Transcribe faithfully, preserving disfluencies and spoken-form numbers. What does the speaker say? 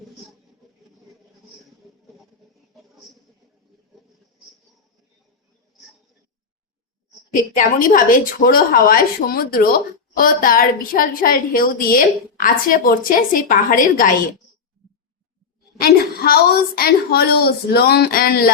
ঠিক তেমনই ভাবে ঝোড়ো হাওয়ায় সমুদ্র ও তার বিশাল বিশাল ঢেউ দিয়ে আছড়ে পড়ছে সেই পাহাড়ের গায়ে। And howls and hollows long and.